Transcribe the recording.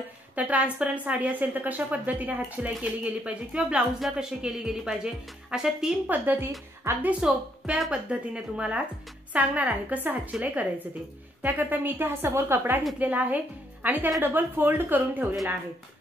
तर ट्रान्सपरंट साडी असेल तर कशा पद्धतीने हातशिलाई केली गेली पाहिजे किंवा ब्लाऊजला कशी केली गेली पाहिजे, अशा तीन पद्धती अगदी सोप्या पद्धतीने तुम्हाला आज सांगणार आहे कसं हातशिलाई करायचं ते. त्याकरता मी इथे हा समोर कपडा घेतलेला आहे आणि त्याला डबल फोल्ड करून ठेवलेला आहे.